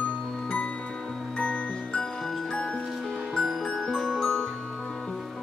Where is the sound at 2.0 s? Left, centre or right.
Centre.